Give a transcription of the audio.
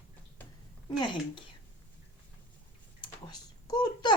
М'ягенькі. Ось. Куда?